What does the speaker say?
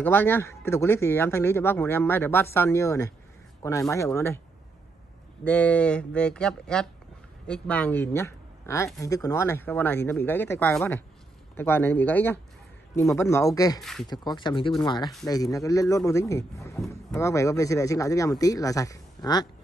Các bác nhá, tiếp tục clip thì em thanh lý cho bác một em máy để bát Sanyo này. Con này mã hiệu của nó đây, DWS X3000 nhá. Đấy, hình thức của nó này, các con này thì nó bị gãy cái tay quay các bác này. Tay quay này nó bị gãy nhá. Nhưng mà vẫn mở ok. Thì cho các bác xem hình thức bên ngoài đây. Đây thì nó cái lốt băng dính thì các bác về có vệ sinh lại giúp em một tí là sạch. Đấy.